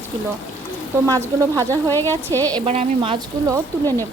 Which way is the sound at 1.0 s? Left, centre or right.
Centre.